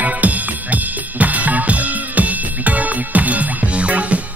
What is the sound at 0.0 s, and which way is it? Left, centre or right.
Drum kit, right.